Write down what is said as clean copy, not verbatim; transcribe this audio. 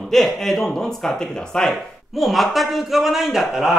ので、どんどん使ってください。もう全く浮かばないんだったら、